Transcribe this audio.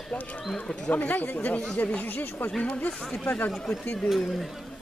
Ah, mais là, ils avaient jugé, je crois, je me demande bien si c'était pas vers du côté de.